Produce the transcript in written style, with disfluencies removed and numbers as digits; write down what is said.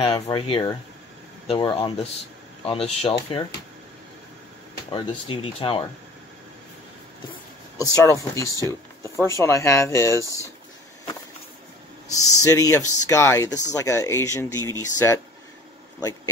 Have right here that were on this shelf here, or this DVD tower. Let's start off with these two. The first one I have is City of Sky. This is like an Asian DVD set, like.